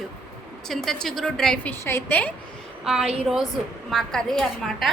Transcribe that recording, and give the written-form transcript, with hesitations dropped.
చింత చిగురు dry fish అయితే ఈరోజు మా కర్రీ అన్నమాట.